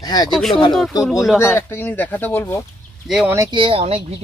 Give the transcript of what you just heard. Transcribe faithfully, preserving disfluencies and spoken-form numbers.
খুব হ্যাঁ, যেগুলো ভালো। সুন্দর তো বন্ধুদের ফুলগুলো হয়। একটা জিনিস দেখাতে বলবো যে অনেকে অনেক ভিডিও।